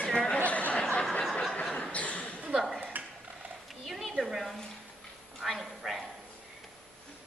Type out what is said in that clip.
Look, you need the room. I need the rent.